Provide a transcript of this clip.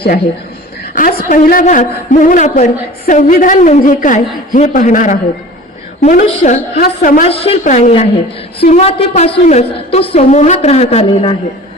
आहे. आज पहिला भाग म्हणून आपण संविधान म्हणजे काय हे पाहणार आहोत. मनुष्य हा समाजशील प्राणी आहे. सुरुवातीपासूनच तो समूहात राहत आलेला आहे.